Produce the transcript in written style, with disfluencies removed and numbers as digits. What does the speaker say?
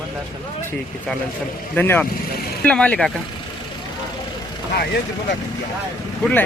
ठीक आहे, चालेल चालेल, धन्यवाद. कुठला माल आहे काका? कुठला आहे?